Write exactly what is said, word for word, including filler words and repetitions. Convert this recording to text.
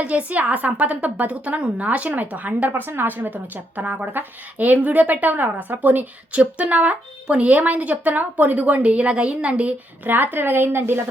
చేసి ఆ సంపాదనతో బతుకుతున్నా నువ్వు నాశనం అవుతావు, హండ్రెడ్ పర్సెంట్ నాశనం అవుతావు. నువ్వు చెప్తానా కొడక, ఏం వీడియో పెట్టావు రావు అసలు? పోనీ చెప్తున్నావా? పోనీ ఏమైంది చెప్తున్నావా? పోనీ ఇదిగోండి ఇలాగ అయ్యిందండి, రాత్రి ఇలాగ అయిందండి, లేకపోతే.